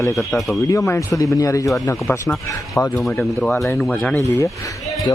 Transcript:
કરતા. તો વિડીયોમાં એન્ડ સુધી બન્યા રહીજો આજના કપાસના ભાવ જોવા માટે. મિત્રો, આ લાઈનમાં જાણી લઈએ કે.